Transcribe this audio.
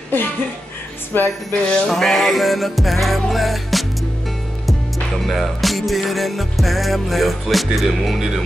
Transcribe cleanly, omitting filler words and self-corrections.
Smack the bell. All in the family. Come now. Keep it in the family. You're afflicted and wounded and